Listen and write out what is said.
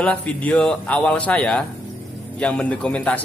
Adalah video awal saya yang mendokumentasi.